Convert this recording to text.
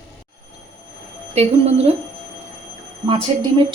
দেখুন বন্ধুরা, মাছের ডিমের।